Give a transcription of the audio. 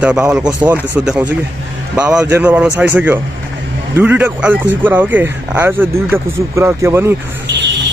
बाबाले कस्तो हो नि त्यस्तो देखाउँछु कि। बाबाले जेनरल वार्डमा छाइसक्यो। दुई दुईवटा आज खुसीको कुरा हो कि, आज चाहिँ दुई दुईवटा खुसीको कुरा के भने।